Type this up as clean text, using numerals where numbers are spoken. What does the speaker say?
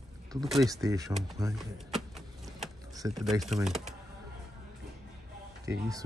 Tudo PlayStation. 110 também. Que isso.